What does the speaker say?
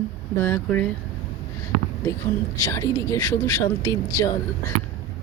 দয়া করে। দেখুন চারিদিকে শুধু শান্তির জল।